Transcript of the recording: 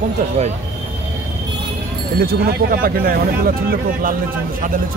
50 ভাই। এই লিচু কোনো পোকা পাখি নাই, অনেকগুলো ছুললে পোক, লাল লিচু, সাদা লিচু।